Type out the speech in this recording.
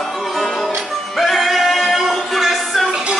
Meu coração.